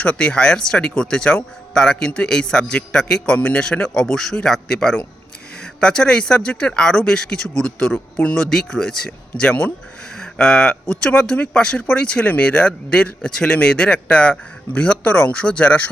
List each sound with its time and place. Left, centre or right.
0.0 s speech: centre
3.3 s speech: centre